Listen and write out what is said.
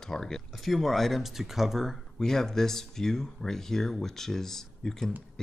Target. A few more items to cover. We have this view right here, which is you can